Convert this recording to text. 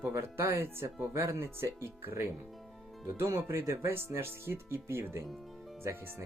Повертається, повернеться і Крим. Додому прийде весь наш схід і південь. Захисники.